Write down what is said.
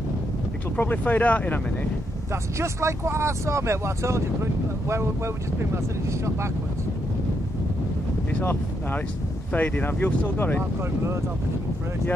It'll probably fade out in a minute. That's just like what I saw, mate, what I told you, where we just been, when I said it just shot backwards. It's off now, it's fading. Have you still got it? I've got it loads, I'll pick him up for ages. Yeah.